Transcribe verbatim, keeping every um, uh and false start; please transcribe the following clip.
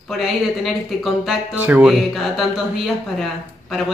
Por ahí de tener este contacto eh, cada tantos días para, para poder.